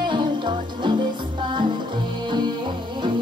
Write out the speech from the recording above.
Tot ne desparte.